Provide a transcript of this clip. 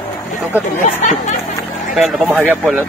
Pero lo vamos a guiar por